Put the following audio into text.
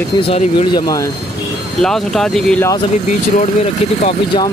इतनी सारी भीड़ जमा है। लाश हटा दी गई। लाश अभी बीच रोड में रखी थी, काफ़ी जाम।